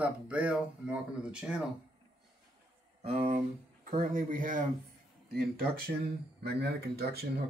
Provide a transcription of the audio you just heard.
Apple Bale, and welcome to the channel. Currently we have the magnetic induction hooked.